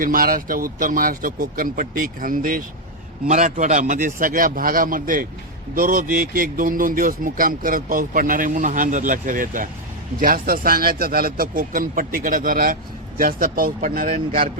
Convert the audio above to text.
महाराष्ट्र, उत्तर महाराष्ट्र, कोकणपट्टी, खानदेश, मराठवाडामध्ये सगळ्या भागामध्ये दररोज एक एक दोन दोन दिवस मुक्काम करत पाऊस पडणार आहे, म्हणून हा अंदाज लक्षात घ्यायचा. जास्त सांगायचं झालं तर कोकणपट्टीकडे जरा जास्त पाऊस पडणार आहे आणि गारपीट.